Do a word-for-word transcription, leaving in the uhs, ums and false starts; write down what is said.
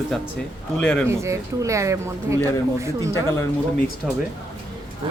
চাচ্ছে টু লেয়ারের মধ্যে। এই যে টু লেয়ারের মধ্যে। এটা টু লেয়ারের খুব মধ্যে তিনটা সুন্দর। কালারের মধ্যে মিক্সড হবে।